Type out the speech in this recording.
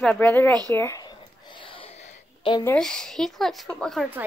My brother right here. And he collects football cards like.